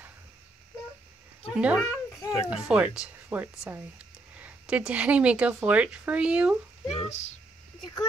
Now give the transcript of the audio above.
No? Fort, A fort. Fort, sorry. Did Daddy make a fort for you? Yes.